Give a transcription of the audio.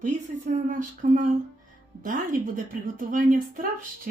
Підписуйся на наш канал. Далі буде приготування страв ще.